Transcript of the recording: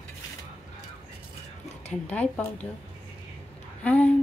The Thandai powder and